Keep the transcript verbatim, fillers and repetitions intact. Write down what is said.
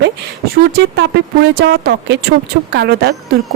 সূর্যের তাপে পুড়ে যাওয়া ত্বকে ছোপ ছোপ কালো দাগ দূর।